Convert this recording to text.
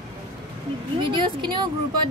ভিডিঅ'জখিনিও গ্ৰুপত।